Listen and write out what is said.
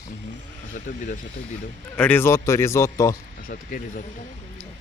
Угу. А що ти обідав? Що ти обідав? Різотто, різотто. А що таке різотто?